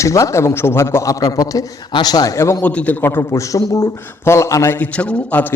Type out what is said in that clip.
আশীর্বাদ এবং সৌভাগ্য আপনার পথে আশায় এবং অতীতের কঠোর পরিশ্রমগুলোর ফল আনায় ইচ্ছাগুলো আজকে।